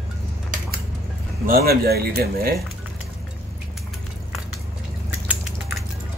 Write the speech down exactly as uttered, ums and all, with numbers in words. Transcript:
ငါးငံပြာရည်လေးထည့်မယ်။